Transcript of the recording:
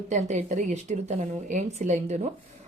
ಅಂತ ಹೇಳ್ತಾರೆ. ಎಷ್ಟಿರುತ್ತೆ ನಾನು ಎಣ್ಸಿಲ್ಲ ಇಂದನು.